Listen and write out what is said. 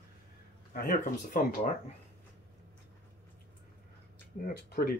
Now here comes the fun part. That's pretty